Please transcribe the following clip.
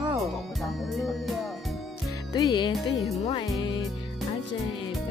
Tôi gì mua ở trên.